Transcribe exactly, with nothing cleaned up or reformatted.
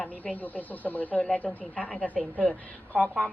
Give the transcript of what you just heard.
มีเป็นอยู่เป็นสุขเสมอเถิดและจงถึงทางอันเกษมเถิดขอความ